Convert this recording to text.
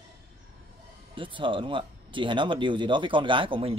Rất sợ đúng không ạ? Chị hãy nói một điều gì đó với con gái của mình.